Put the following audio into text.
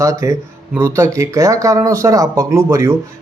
સાથે મૃતકે કયા કારણોસર આ પગલું ભર્યું?